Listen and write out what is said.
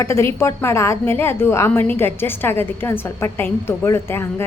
But ಅದು report ಮಾಡಾದಮೇಲೆ ಅದು ಆ ಮಣ್ಣಿಗೆ ಅಡ್ಜಸ್ಟ್ ಆಗೋದಕ್ಕೆ ಒಂದು ಸ್ವಲ್ಪ ಟೈಮ್ ತೊಗೊಳುತ್ತೆ. ಹಾಗಾಗಿ.